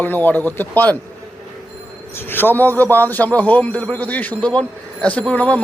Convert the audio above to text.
Order করতে পারেন। সমগ্র বাংলাদেশ আমরা হোম ডেলিভারি করতে গিয়ে সুন্দরবন এসে নাম্বার।